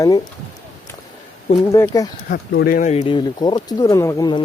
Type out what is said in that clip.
ഞാൻ മുൻപേയൊക്കെ അപ്ലോഡ് ചെയ്യണ വീഡിയോയിൽ കുറച്ച് ദൂരം നടക്കുമ്പോൾ തന്നെ.